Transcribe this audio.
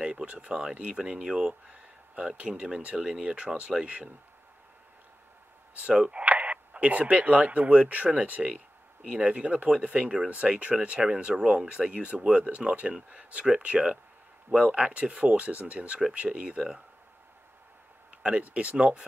Able to find, even in your Kingdom Interlinear translation. So it's a bit like the word Trinity. You know, if you're going to point the finger and say Trinitarians are wrong because they use a word that's not in Scripture, well, active force isn't in Scripture either. And it's not.